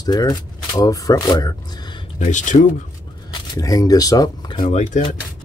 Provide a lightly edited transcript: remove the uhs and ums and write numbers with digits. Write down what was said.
There of Fretwire. Nice tube. You can hang this up, kind of like that.